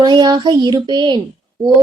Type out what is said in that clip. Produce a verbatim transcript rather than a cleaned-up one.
துணையாக இருப்பேன்.